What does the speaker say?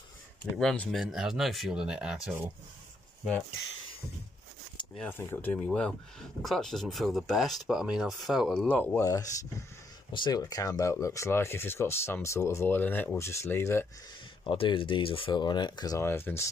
And it runs mint, it has no fuel in it at all. But yeah, I think it'll do me well. The clutch doesn't feel the best, but I mean, I've felt a lot worse. We'll see what the cambelt looks like. If it's got some sort of oil in it, we'll just leave it. I'll do the diesel filter on it because I have been